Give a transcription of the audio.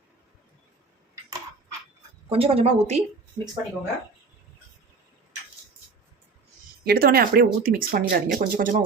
கொஞ்சம் கொஞ்சமாக ஊற்றி மிக்ஸ் பண்ணிக்கோங்க. எடுத்தோடனே அப்படியே ஊற்றி மிக்ஸ் பண்ணிடாதீங்க. கொஞ்சம் கொஞ்சமாக.